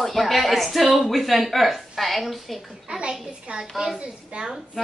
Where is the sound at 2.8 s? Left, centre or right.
Right.